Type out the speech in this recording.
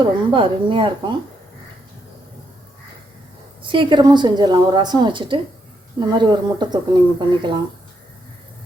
ரொம்ப அருமையாக இருக்கும். சீக்கிரமும் செஞ்சிடலாம். ஒரு ரசம் வச்சுட்டு இந்த மாதிரி ஒரு முட்டை தொக்கு நீங்கள் பண்ணிக்கலாம்.